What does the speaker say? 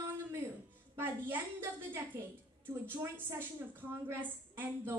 On the moon by the end of the decade to a joint session of Congress and the